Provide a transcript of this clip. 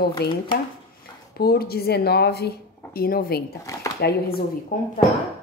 Por R$19,90. E aí eu resolvi comprar.